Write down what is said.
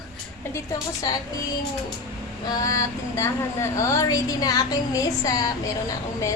Nandito ako sa aking tindahan na, oh, ready na aking mesa. Meron na akong mesa.